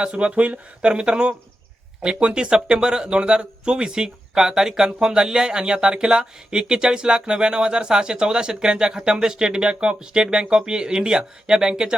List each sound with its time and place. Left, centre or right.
0.0 s speech: right